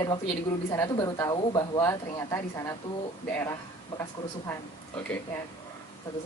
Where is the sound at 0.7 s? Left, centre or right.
Centre.